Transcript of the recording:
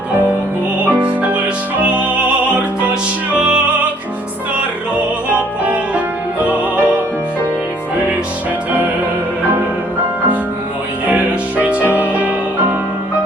Дому лиш горточок старого полотна і вишите моє життя.